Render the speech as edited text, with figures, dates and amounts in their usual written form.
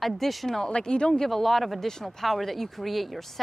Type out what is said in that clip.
additional, like you don't give a lot of additional power that you create yourself.